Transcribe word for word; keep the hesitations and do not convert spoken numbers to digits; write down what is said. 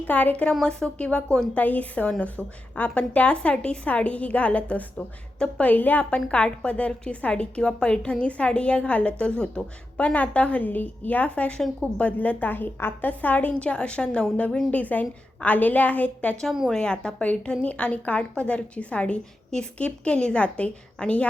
कार्यक्रम असो किंवा कोणताही सण असो, आपण त्यासाठी साडी ही घालत असतो. तर पहिले आपण काठपदरची साडी किंवा पैठणी साडी या घालतच होतो, पण आता हल्ली या फॅशन खूप बदलत आहे. आता साडींच्या अशा नवनवीन डिझाईन आलेल्या आहेत, त्याच्यामुळे आता पैठणी आणि काठपदरची साडी ही स्किप केली जाते आणि ह्या.